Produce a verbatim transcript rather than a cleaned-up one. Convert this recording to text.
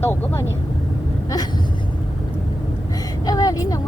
ตกก็เปล่าเนี่ย เออแม่ลิ้นออกมา